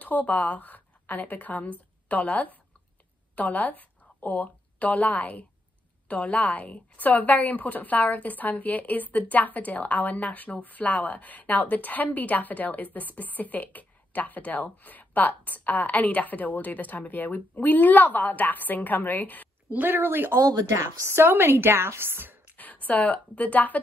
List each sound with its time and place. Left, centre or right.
0.0 s a woman's voice: left
19.7 s speech: right
20.3 s speech: right
21.2 s speech: right
22.6 s a woman's voice: left